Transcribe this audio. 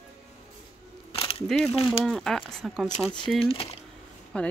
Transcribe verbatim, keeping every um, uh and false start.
Des bonbons à cinquante centimes. Voilà.